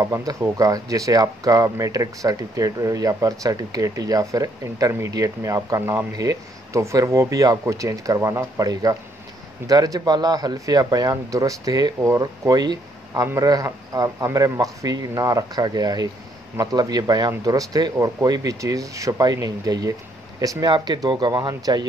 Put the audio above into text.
पाबंद होगा। जैसे आपका मैट्रिक सर्टिफिकेट या बर्थ सर्टिफिकेट या फिर इंटरमीडिएट में आपका नाम है तो फिर वो भी आपको चेंज करवाना पड़ेगा। दर्ज बाला हल्फिया बयान दुरुस्त है और कोई अम्र मख्फी ना रखा गया है। मतलब ये बयान दुरुस्त है और कोई भी चीज़ छुपाई नहीं गई है। इसमें आपके दो गवाहान चाहिए।